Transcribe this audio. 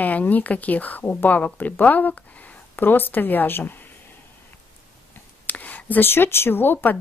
Никаких убавок-прибавок, просто вяжем. За счет чего